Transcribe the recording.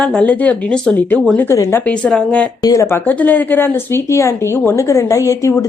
நல்லது அப்படின்னு சொல்லிட்டு ஒண்ணுக்கு ரெண்டா பேசுறாங்க. இதுல பக்கத்துல இருக்கிற அந்த ஸ்வீட்டி ஆண்டியும் ஒண்ணுக்கு ரெண்டா ஏத்தி விடுது.